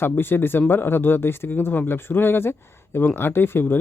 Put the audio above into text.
26শে December অর্থাৎ 2023 থেকে কিন্তু form fill up শুরু হয়ে গেছে এবং 8ই ফেব্রুয়ারি।